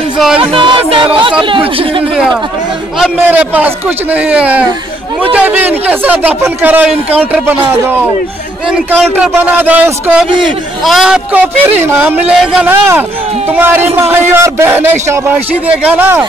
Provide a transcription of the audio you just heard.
मेरा सब कुछ छीन लिया, अब मेरे पास कुछ नहीं है। मुझे भी इनके साथ दफन करो, इनकाउंटर बना दो, इनकाउंटर बना दो उसको भी। आपको फिर इनाम मिलेगा ना, तुम्हारी माई और बहनें शाबाशी देगा ना।